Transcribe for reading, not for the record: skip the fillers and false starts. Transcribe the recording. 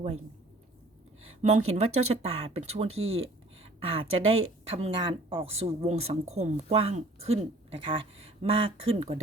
มองเห็นว่าเจ้าชะตาเป็นช่วงที่ อาจจะได้ทำงานออกสู่วงสังคมกว้างขึ้นนะคะ มากขึ้นกว่า